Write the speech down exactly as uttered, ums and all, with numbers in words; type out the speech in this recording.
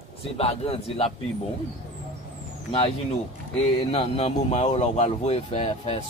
Se pa grandi l ap pi bon. Imagine ou, e nan, nan moman yo la ou pral voye fè, fè.